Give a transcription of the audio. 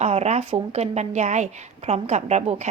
ออร่าฟุ้งเกินบรรยาย พร้อมกับระบุแค